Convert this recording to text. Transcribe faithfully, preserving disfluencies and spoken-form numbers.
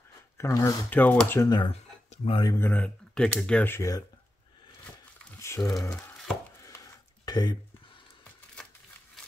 Kind of hard to tell what's in there. I'm not even gonna take a guess yet. It's uh, tape.